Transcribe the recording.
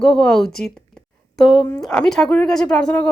হওয়া উচিত। তো আমি ঠাকুরের কাছে প্রার্থনা।